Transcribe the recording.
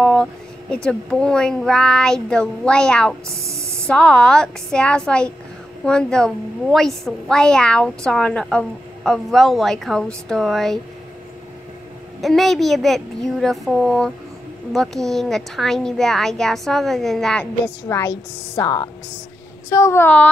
It's a boring ride. The layout sucks. It has like one of the worst layouts on a roller coaster. It may be a bit beautiful looking, a tiny bit, I guess. Other than that, this ride sucks. So overall,